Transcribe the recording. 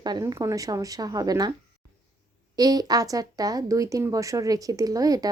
পারেন, কোনো সমস্যা হবে না। এই আচারটা 2-3 বছর রেখে দিলেও এটা